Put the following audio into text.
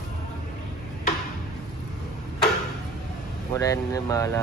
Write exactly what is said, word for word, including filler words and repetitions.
Model M L.